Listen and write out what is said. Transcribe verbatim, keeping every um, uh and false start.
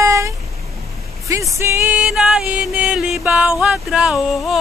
Finsina ini liba watra o.